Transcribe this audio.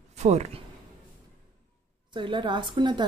4. So ఇలా రాసుకున్న